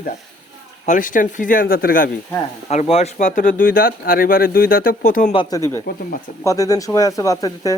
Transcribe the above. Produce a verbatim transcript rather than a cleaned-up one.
Holstein Friesian জাতের গাভী। হ্যাঁ হ্যাঁ। আর বয়স মাত্র দুই দাঁত, আর এবারে দুই দাঁতে প্রথম বাচ্চা দিবে। প্রথম বাচ্চা দিবে। কতদিন সময় আছে বাচ্চা দিতে?